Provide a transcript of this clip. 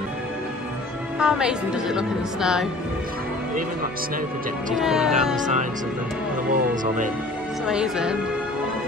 How amazing does it look in the snow? Even like snow projected coming down the sides of the walls of it. It's amazing.